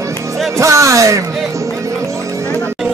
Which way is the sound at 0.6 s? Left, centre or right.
Right.